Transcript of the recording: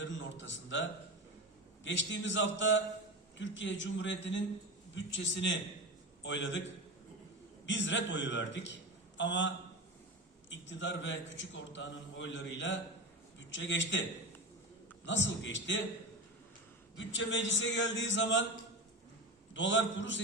Ortasında geçtiğimiz hafta Türkiye Cumhuriyeti'nin bütçesini oyladık. Biz red oyu verdik ama iktidar ve küçük ortağının oylarıyla bütçe geçti. Nasıl geçti? Bütçe meclise geldiği zaman dolar kuru.